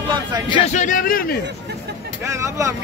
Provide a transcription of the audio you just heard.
Bir şey söyleyebilir miyim? Gel ablam.